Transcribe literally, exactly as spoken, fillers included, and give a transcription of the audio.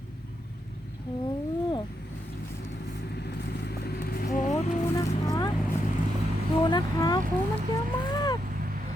โห โหดูนะคะ ดูนะคะโหมันเยอะมาก